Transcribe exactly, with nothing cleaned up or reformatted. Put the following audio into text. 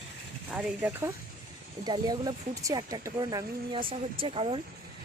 আর এই দেখো, এই ডালিয়াগুলো ফুটছে, একটা একটা করে নামিয়ে নিয়ে আসা হচ্ছে, কারণ।